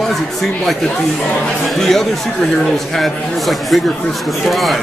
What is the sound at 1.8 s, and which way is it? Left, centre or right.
A man's voice, centre.